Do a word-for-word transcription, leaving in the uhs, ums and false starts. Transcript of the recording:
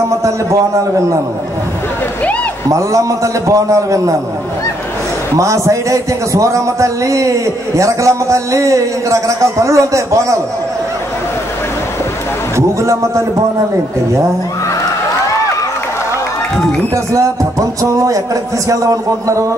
తల్లి బోనాలు విన్నాను, మల్లమ్మ తల్లి బోనాలు విన్నాను. మా సైడ్ అయితే ఇంకా సూరమ్మ తల్లి, ఎరకలమ్మ తల్లి, ఇంకా రకరకాల తల్లులు ఉంటాయి బోనాలు. గూగులమ్మ తల్లి బోనాలు ఏంటయ్యా? ఇది ఏంటి అసలు? ప్రపంచంలో ఎక్కడికి తీసుకెళ్దాం అనుకుంటున్నారు?